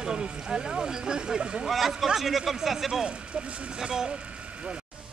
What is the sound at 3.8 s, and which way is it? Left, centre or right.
Speech, centre.